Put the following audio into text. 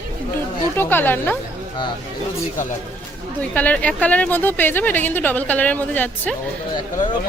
দুটো কালার না? হ্যাঁ, এগুলো দুই কালার। দুই কালার, এক কালারের মধ্যেও পেয়ে যাবে। এটা কিন্তু ডবল কালারের মধ্যে যাচ্ছে। এক কালারও।